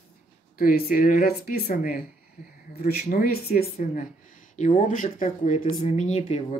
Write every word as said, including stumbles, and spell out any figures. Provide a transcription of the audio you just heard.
То есть расписаны вручную, естественно. И обжиг такой, это знаменитый вот.